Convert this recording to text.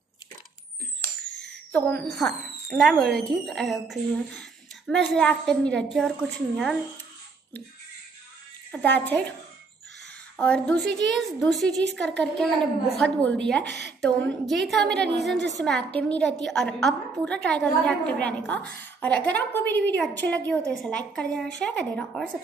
तो हाँ, मैं बोल रही थी कि मैं इसलिए एक्टिव नहीं रहती और कुछ नहीं है, that's it. और दूसरी चीज़ कर करके मैंने बहुत बोल दिया है, तो यही था मेरा रीज़न जिससे मैं एक्टिव नहीं रहती, और अब पूरा ट्राई करूँगी एक्टिव रहने का। और अगर आपको मेरी वीडियो अच्छी लगी हो तो इसे लाइक कर देना, शेयर कर देना और।